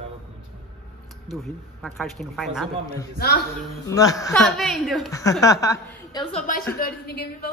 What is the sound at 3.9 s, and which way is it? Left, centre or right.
Speech, centre.